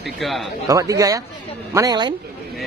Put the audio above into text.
Tiga. Bapak tiga ya. Mana yang lain?